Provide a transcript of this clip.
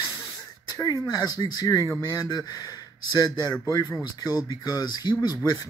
During last week's hearing, Amanda said that her boyfriend was killed because he was with